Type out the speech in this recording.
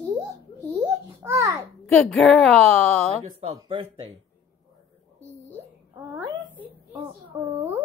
P P I. Good girl. I just spelled birthday. B R O O.